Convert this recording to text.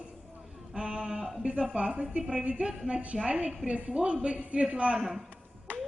Безопасности проведет начальник пресс-службы Светлана.